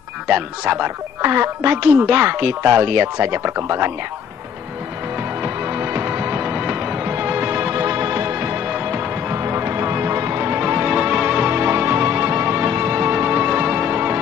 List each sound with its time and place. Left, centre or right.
0.3 s speech: right
5.4 s music: right
8.6 s music: centre
9.3 s music: right